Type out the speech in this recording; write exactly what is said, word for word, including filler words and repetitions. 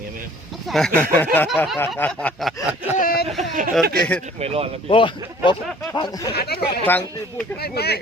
โอเค ไม่รอดแล้วพี่ โอ้โอ้ฟังฟัง ไม่ไม่